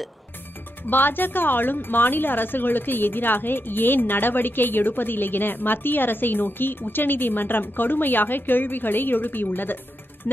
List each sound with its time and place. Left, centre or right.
0.8 s a woman's voice: left